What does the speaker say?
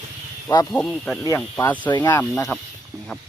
ว่าผมก็เลี้ยงปลาสวยงามนะครับ นี่ครับ